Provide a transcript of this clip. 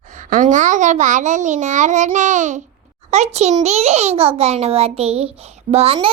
అంగా అక్కడ పాటలు వినాడుతున్నాయి. వచ్చింది ఇది ఇంకో గణపతి బాగుంది.